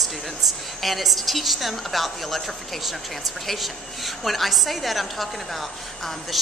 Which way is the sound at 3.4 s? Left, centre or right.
Centre.